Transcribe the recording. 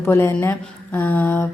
അതുപോലെ തന്നെ.